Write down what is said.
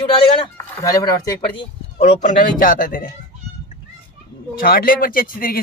उठा लेगा ना, उठा ले फटाफट से एक पर्ची और ओपन कर, क्या आता है तेरे। छांट ले एक पर्ची अच्छी तरीके।